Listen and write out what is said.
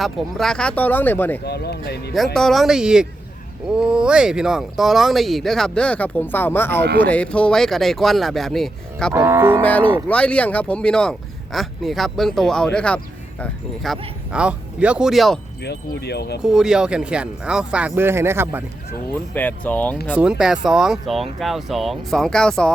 ครับผมราคาต่อรองได้บ่เนี่ย ต่อรองได้นิด ยังต่อรองได้อีก โอ้ยพี่น้องต่อรองได้อีกเด้อครับเด้อครับผมเฝ้ามาเอาผู้ใดโทรไว้ก็ได้ก้อนละแบบนี้ครับผมคู่แม่ลูกร้อยเลี้ยงครับผมพี่น้องอ่ะนี่ครับเบิ้งโตเอาเด้อครับอ่ะนี่ครับเอาเหลือคู่เดียว เหลือคู่เดียวครับ คู่เดียวแข็งๆเอาฝากเบอร์ให้นะครับบัดนี้ 082 ครับ 082 292 292